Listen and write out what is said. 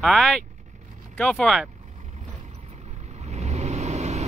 All right, go for it.